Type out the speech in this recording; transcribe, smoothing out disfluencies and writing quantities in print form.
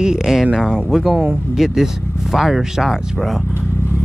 And we're gonna get this fire shots, bro.